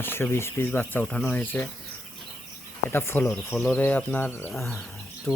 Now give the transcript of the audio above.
520 piece বাচ্চা ওঠানো হয়েছে। এটা ফ্লোরে আপনার।